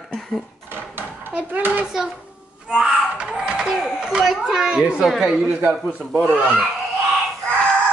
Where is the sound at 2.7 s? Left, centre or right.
Centre.